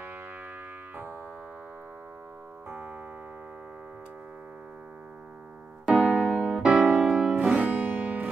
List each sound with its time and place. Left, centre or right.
0.9 s music: right
5.9 s music: right
7.4 s music: right